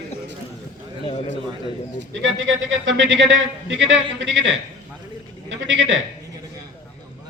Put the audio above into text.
Ticket ticket ticket தம்பி, ticket ticket தம்பி, ticket தம்பி, டிக்கெட்டு.